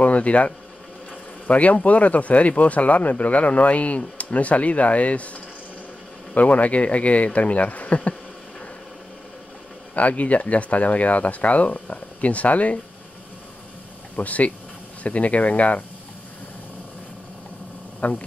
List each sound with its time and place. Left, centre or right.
0.0 s speech: left
9.9 s speech: left
14.1 s speech: left
18.0 s speech: left